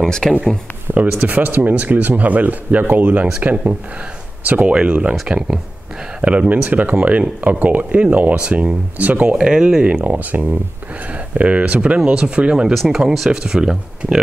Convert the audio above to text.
Langs kanten. Og hvis det første menneske ligesom har valgt, jeg går ud langs kanten, så går alle ud langs kanten. Er der et menneske, der kommer ind og går ind over scenen, så går alle ind over scenen. Så på den måde så følger man, det er sådan kongens efterfølger.